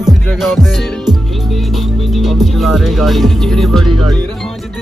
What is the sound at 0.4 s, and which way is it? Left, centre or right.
Speech, centre.